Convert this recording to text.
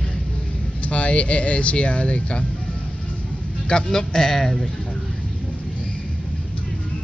ไทยแอร์เอเชียเลยครับ กับนกแอร์เลยครับ